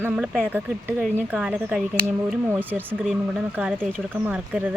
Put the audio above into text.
നമ്മൾ പാക്കൊക്കെ ഇട്ട് കഴിഞ്ഞ് കാലൊക്കെ കഴുകി കഴിയുമ്പോൾ ഒരു മോയ്സ്ചറൈസിങ് ക്രീമും കൂടെ നമ്മൾ കാല് തേച്ച് കൊടുക്കാൻ മറക്കരുത്.